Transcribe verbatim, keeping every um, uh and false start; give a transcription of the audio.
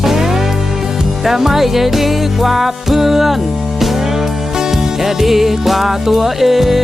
แต่ไม่ใช่ดีกว่าเพื่อน แค่ดีกว่าตัวเอง